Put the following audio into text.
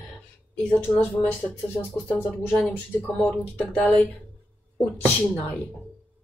I zaczynasz wymyślać, co w związku z tym zadłużeniem, przyjdzie komornik i tak dalej. Ucinaj.